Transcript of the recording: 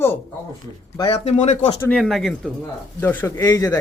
অবশ্যই। ভাই, আপনি মনে কষ্ট নিয়েন না কিন্তু। না। দর্শক, এই যে।